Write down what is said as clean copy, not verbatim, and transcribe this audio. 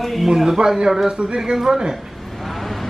ముందు పని ఎవరు చేస్తుంది తిరిగింది పని.